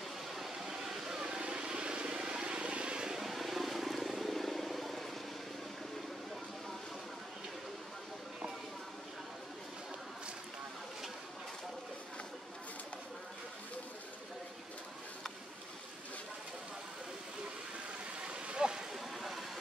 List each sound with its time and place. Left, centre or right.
0.3 s vehicle: centre; by 3.2 s right
3.2 s vehicle: centre
18.2 s a sound: right
18.9 s vehicle: centre